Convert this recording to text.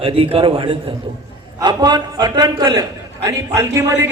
अधिकार वाढत जातो. आपण अटन केलं आणि पालखीमध्ये.